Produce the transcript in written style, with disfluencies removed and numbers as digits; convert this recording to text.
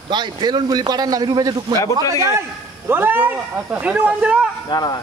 ভাই বেলুনগুলি পাঠান না, আমি রুমে যে ঢুকবো। 3 2 1 0। না না।